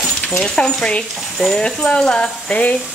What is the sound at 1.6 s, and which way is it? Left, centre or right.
Speech, centre.